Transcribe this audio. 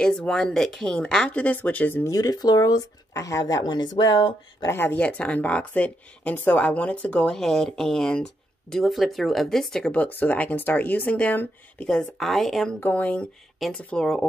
Is one that came after this, which is Muted Florals. I have that one as well, but I have yet to unbox it. And so I wanted to go ahead and do a flip through of this sticker book so that I can start using them, because I am going into floral.